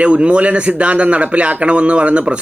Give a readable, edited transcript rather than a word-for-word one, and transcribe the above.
ഉന്മൂലന സിദ്ധാന്തം നടപ്പിലാക്കണമെന്ന് പറയുന്ന.